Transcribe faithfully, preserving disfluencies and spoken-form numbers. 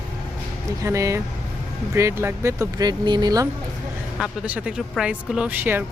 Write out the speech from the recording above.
এখানে ব্রেড লাগবে, তো ব্রেড নিয়ে নিলাম। আপনাদের সাথে একটু প্রাইসগুলো শেয়ার।